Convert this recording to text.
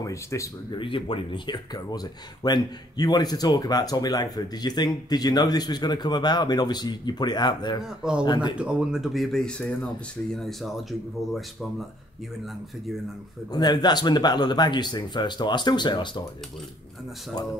This it wasn't even a year ago, was it? When you wanted to talk about Tommy Langford, did you know this was going to come about? I mean, obviously you put it out there. Yeah, well, I won the WBC, and obviously, you know, so I drink with all the West Brom, like you and Langford, you and Langford. No, that's when the Battle of the Baggies thing first started. I still say I started it. And that's how.